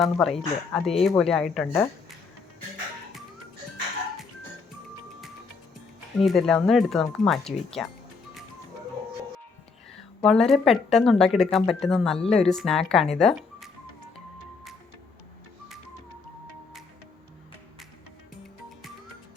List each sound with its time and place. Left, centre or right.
0.0 s speech: centre
6.2 s speech: centre
10.2 s speech: centre
12.2 s speech: left
12.5 s speech: centre